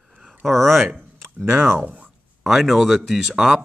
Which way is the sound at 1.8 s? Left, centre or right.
Right.